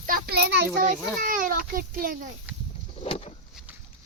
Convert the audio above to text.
तो प्लेन ऐसा वैसा नहीं, रॉकेट प्लेन है।